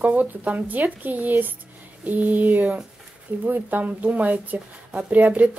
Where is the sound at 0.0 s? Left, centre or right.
Right.